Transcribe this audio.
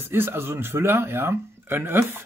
Es ist also ein Füller, ja, Un Œuf.